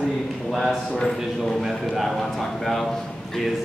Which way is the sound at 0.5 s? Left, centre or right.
Centre.